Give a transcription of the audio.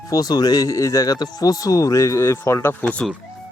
প্রচুর এই জায়গাতে প্রচুর এই ফলটা প্রচুর।